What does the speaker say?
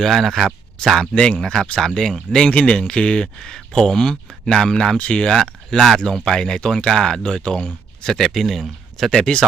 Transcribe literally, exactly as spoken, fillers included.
นะครับสามเด้งนะครับสามเด้ง เด้งที่ หนึ่ง คือ ผมนำน้ำเชื้อราดลงไปในต้นกล้าโดยตรง step ที่ หนึ่ง step ที่